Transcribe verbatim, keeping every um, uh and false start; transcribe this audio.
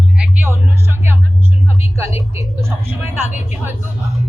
একে অন্যের সঙ্গে আমরা ভীষণভাবেই কানেক্টেড। তো সবসময় তাদেরকে হয়তো।